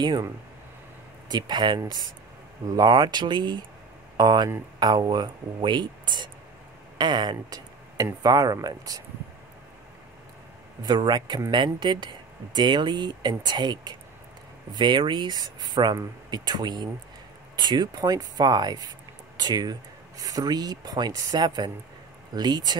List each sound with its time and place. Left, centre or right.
1.3 s speech: right
2.6 s speech: right
5.7 s speech: right
10.8 s speech: right